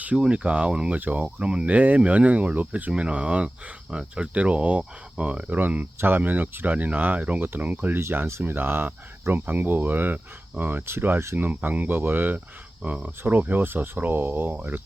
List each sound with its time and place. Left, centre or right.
0.0 s speech: right
0.9 s speech: right
1.4 s speech: centre
5.5 s speech: right